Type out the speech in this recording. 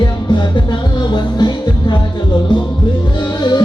ยังปรารถนาวันไหนจันทราจะหล่นลงพื้น